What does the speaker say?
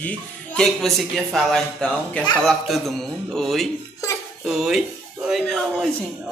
O que é que você quer falar então? Quer falar com todo mundo? Oi. Oi. Oi, meu amorzinho.